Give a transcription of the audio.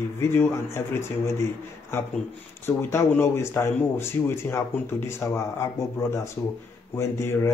Video and everything wey dey happen. So without we not waste time, we will see wetin happen to this our Agbor brother. So when they